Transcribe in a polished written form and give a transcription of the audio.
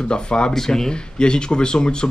Da fábrica. Sim. E a gente conversou muito sobre